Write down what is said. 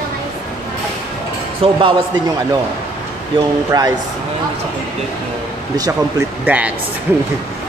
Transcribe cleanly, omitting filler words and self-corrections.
So, bawas din yung ano, yung price. Hindi siya complete, no? Hindi siya complete decks.